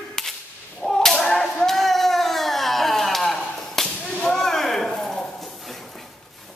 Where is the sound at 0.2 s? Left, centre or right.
Centre.